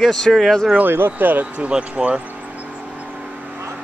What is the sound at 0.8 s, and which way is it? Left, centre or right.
Speech, right.